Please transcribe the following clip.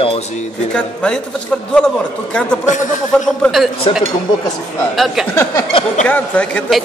Osi. Ma io ti faccio fare due lavori, tu canta prima e dopo fai il pompino. Sempre con bocca si fa. Ok. Tu canta, che te.